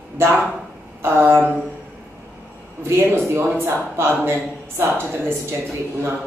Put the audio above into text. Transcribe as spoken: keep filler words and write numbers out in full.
Da um, vrijednost dionica padne sa četrdeset četiri na